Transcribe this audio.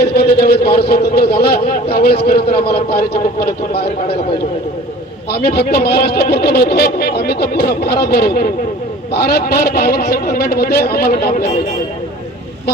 मध्ये ज्यावेळेस भारत स्वतंत्र झाला, त्यावेळेस खरं तर आम्हाला तारेच्या कुंपणातून बाहेर काढायला पाहिजे होतं. आम्ही फक्त महाराष्ट्रापुरतं नव्हतो, आम्ही तर पूर्ण भारतभर होतो. भारतभर 52 सेटलमेंटमध्ये आम्हाला डांबलं जायचं.